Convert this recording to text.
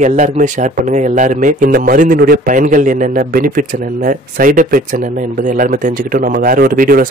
எல்லாருக்குமே ஷேர் பண்ணுங்க. எல்லாருமே இந்த மருந்தினுடைய பயன்கள் என்னென்ன, பெனிஃபிட்ஸ் என்னென்ன, சைடு எஃபெக்ட்ஸ் என்னென்ன என்பதை எல்லாருமே தெரிஞ்சுக்கிட்டோம். நம்ம வேற ஒரு வீடியோல.